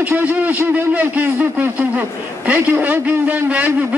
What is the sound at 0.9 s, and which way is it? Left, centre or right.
A man's voice, right.